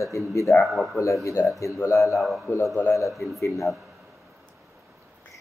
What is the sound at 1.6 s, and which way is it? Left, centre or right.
Speech, left.